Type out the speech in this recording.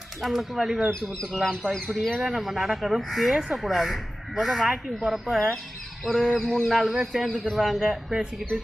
நம்மளுக்கு வழி வகுத்து விட்டுக்கலாம்ப்பா. இப்படியே தான் நம்ம நடக்கணும், பேசக்கூடாது. மொதல் வாக்கிங் போகிறப்ப ஒரு 3-4 பேர் சேர்ந்துக்கிடுவாங்க, பேசிக்கிட்டு.